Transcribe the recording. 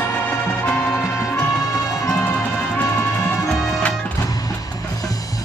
(no speech)